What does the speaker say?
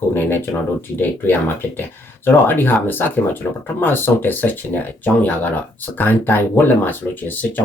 ခုအနေနဲ့ကျွန်တော်တို့ဒီနေ့တွေ့ရမှာဖြစ်တယ်ဆိုတော့အဲ့ဒီဟာမစခင်မှာကျွန်တော်ပထမဆုံးတင်ဆက်ချင်တဲ့အကြောင်းအရာကတော့စစ်ကိုင်းတိုင်းဝက်လက်မှာဆိုလို့ချင်းစစ်ကြောင်း။